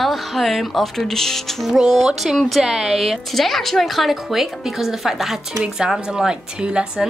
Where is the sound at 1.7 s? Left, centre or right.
Centre.